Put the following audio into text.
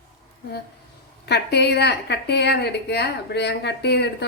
Cut ചെയ്യാതെ എടുക്കുക. അപ്പോൾ ഞാൻ കട്ട് ചെയ്തെടുത്ത.